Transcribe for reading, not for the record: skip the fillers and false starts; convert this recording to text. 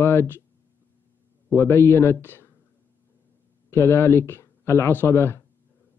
وبينت كذلك العصبة.